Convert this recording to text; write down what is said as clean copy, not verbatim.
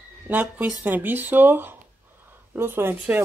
Na cuisse na biso, loso na biso ya.